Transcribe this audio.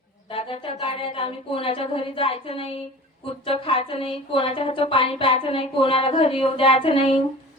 दादाच्या कार्यात आम्ही कोणाच्या घरी जायचं नाही, कुठचं खायचं नाही, कोणाच्या हातचं पाणी प्यायचं नाही, कोणाला घरी येऊ द्यायचं नाही.